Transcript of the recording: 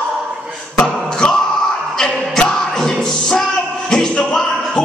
But God and God Himself is the one who